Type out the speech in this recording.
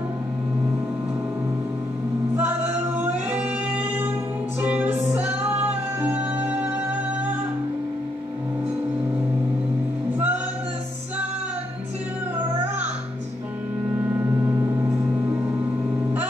For the wind to soar, for the sun to rot.